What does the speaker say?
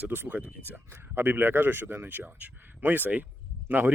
Дослухай до кінця. А Біблія каже, щоденний челендж. Мойсей на горі.